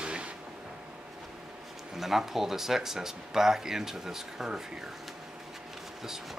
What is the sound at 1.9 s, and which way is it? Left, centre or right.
Speech, centre.